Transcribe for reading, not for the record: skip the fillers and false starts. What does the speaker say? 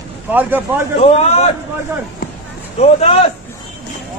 पार कर, पार कर, 2 8 पार कर। 2 10।